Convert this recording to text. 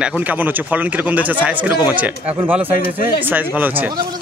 এখন কেমন হচ্ছে ফলন, কিরকম দিচ্ছে, সাইজ কিরকম হচ্ছে? এখন ভালো সাইজ আছে। সাইজ ভালো হচ্ছে।